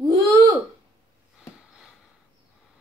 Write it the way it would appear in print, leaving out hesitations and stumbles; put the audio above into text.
Woo!